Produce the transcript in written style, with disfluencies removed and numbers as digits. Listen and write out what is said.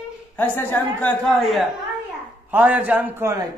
هسه ارجع مكانك. ها هي. هاي ارجع مكانك.